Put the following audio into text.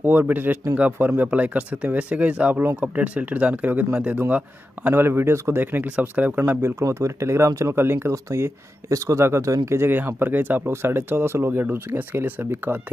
और beta testing का form भी अप्लाई कर सकते हैं। वैसे गाइस आप लोगों को अपडेट से रिलेटेड जानकारी होगी तो मैं दे दूंगा। आने वाले वीडियोस को देखने के लिए सब्सक्राइब करना बिल्कुल मत भूलिए। टेलीग्राम चैनल का लिंक है दोस्तों ये, इसको जाकर ज्वाइन कीजिएगा। यहाँ पर गाइस आप लोग 1450 लोग ऐड हो चुके हैं, इसके लिए सभी का।